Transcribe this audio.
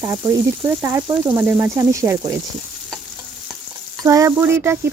তারপর এডিট করে তারপরে তোমাদের মাঝে আমি শেয়ার করেছি। সয়াবড়িটা।